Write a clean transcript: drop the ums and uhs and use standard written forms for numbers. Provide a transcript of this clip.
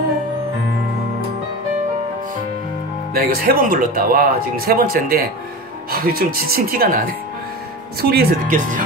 나 이거 세 번 불렀다. 와, 지금 세 번째인데 좀 지친 티가 나네. 소리에서 느껴지죠?